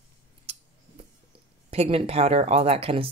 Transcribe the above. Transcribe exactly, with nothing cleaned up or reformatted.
pigment powder, all that kind of